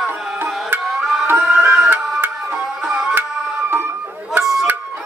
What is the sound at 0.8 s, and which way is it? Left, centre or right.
Tabla, centre.